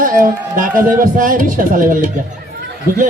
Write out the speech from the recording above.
ঢাকা যাইবার চাই রিক্সা চালাইবার লিগা, বুঝলে?